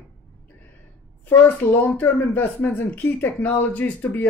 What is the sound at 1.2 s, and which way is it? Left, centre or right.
Speech, left.